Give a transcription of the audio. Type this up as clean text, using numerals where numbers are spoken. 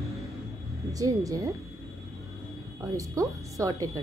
Ginger और इसको sauté कर।